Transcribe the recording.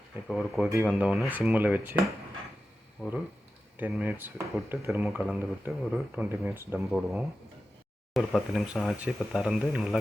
இப்போ ஒரு கொதி வந்தோடனே சிம்மில் வச்சு ஒரு 10 மினிட்ஸ் விட்டு திரும்ப கலந்து விட்டு ஒரு 20 மினிட்ஸ் தம் போடுவோம். ஒரு 10 நிமிஷம் ஆச்சு. இப்போ திறந்து நல்லா.